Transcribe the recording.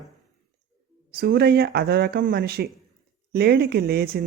సూరయ్య అదోరకం మనిషి. లేడికి లేచింది.